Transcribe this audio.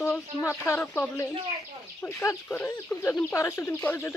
মাথার প্রবলেম, ওই কাজ করে, একটু যেদিন পারে সেদিন করে, যেদিন।